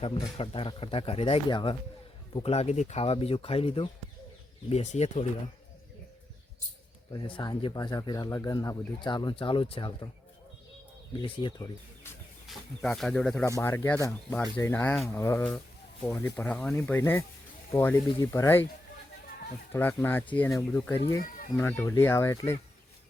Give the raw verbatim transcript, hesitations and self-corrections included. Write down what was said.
રખડતા રખડતા ઘરે આવી ગયા. હવે ભૂખ લાગી હતી, ખાવા બીજું ખાઈ લીધું, બેસીએ થોડી વાર. પછી સાંજે પાછા ફેરા લગ્ન આ બધું ચાલુ ચાલુ જ છે હાલ તો. બેસીએ થોડી. કાકા જોડે થોડા બહાર ગયા હતા, બહાર જઈને આવ્યા. હવે પહોલી ભરાવાની ભાઈને, પહોલી બીજી ભરાઈ, થોડાક નાચીએ અને એવું બધું કરીએ. હમણાં ઢોલી આવે એટલે.